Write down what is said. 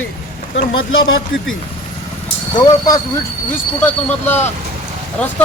तर मधला भाग किती, जवळपास 20 फुटाचा मधला रस्ता.